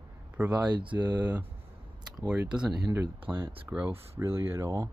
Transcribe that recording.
Provides, or it doesn't hinder the plant's growth really at all.